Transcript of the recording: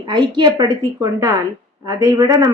ஐக்கியப்படுத்தி கொண்டால் அதைவிட.